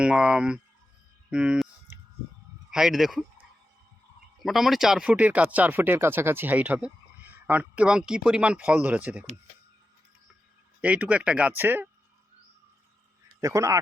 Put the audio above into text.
Height দেখুন, মোটামুটি 4 ফুটের কাছাকাছি হাইট হবে। আর এবং কী পরিমাণ ফল ধরেছে দেখুন, এইটুকু একটা গাছে দেখুন।